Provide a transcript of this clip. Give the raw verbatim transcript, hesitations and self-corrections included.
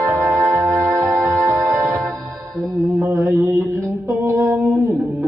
ทำไมถึงต้อง